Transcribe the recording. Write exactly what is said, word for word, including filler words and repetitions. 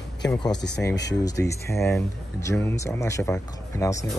Came across the same shoes, these tan Jooms. I'm not sure if I pronounced it.